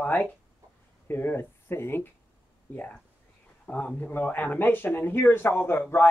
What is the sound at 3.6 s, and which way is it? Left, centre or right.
Speech, centre.